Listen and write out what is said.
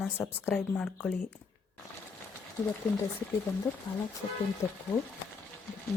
Subscribe ಮಾಡ್ಕೊಳ್ಳಿ. ಇವತ್ತಿನ recipe ಬಂದು ಪಾಲಕ್ ಸೊಪ್ಪಿನ ತೊಕ್ಕು.